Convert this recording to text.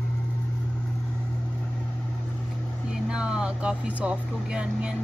ये ना काफ़ी सॉफ्ट हो गया अनियन।